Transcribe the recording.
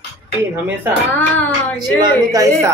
3 हमेशा। हाँ, शिवानी का हिस्सा।